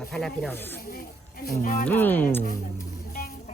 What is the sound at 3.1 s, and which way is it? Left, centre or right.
Music, left.